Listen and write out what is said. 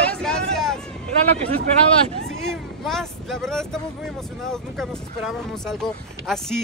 Gracias. Era lo que se esperaba. Sí, más. La verdad estamos muy emocionados. Nunca nos esperábamos algo así.